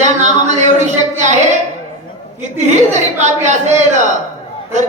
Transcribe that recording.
त्या नामामध्ये एवढी शक्ती आहे, कितीही जरी पापी असेल तर.